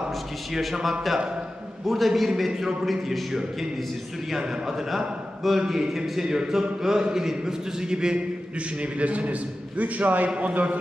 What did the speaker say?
60 kişi yaşamakta. Burada bir metropolit yaşıyor. Kendisi Süryaniler adına bölgeyi temsil ediyor. Tıpkı ilin Müftüsü gibi düşünebilirsiniz. 3 rahip, 14